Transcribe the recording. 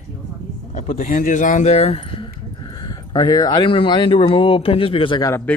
I put the hinges on there right here. I didn't do removable hinges because I got a big